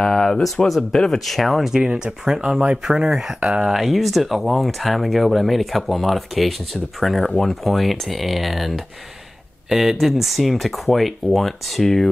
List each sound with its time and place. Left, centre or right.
0.0 s speech: centre
3.3 s speech: right
3.6 s speech: centre